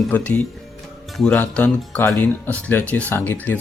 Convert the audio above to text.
गणपती पुरातनकालीन असल्याचे सांगितले.